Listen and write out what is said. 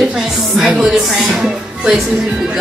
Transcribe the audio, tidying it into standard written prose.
Couple of different places you could go.